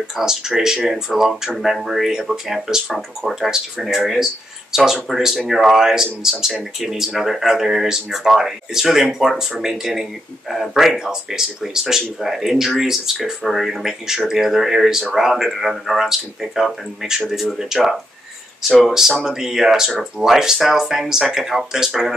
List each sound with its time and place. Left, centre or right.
0.2 s speech: centre
18.7 s speech: centre
18.9 s speech: centre